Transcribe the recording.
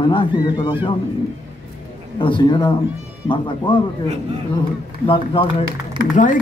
Homenaje y decoración a la señora Marta Cuadro, que la raíz.